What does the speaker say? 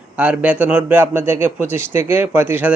আর বেতন হবে আপনাদেরকে 25 থেকে 35 হাজার।